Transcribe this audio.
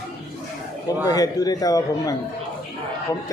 ผมก็เฮ็ดอยู่ได้แต่ว่าผมมันผม